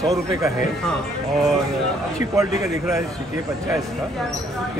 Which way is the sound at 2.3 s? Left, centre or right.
Centre.